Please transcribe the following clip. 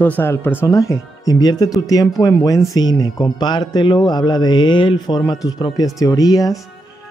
Al personaje. Invierte tu tiempo en buen cine, compártelo, habla de él, forma tus propias teorías.